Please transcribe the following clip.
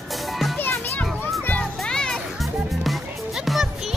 Okay, I mean, I'm going down. Bye. That was